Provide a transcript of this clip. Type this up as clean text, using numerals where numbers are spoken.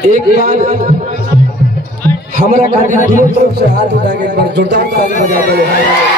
एक बार हमरा खातिर दोनों तरफ से हाथ उठा के एक बार जोरदार ताली बजा दो।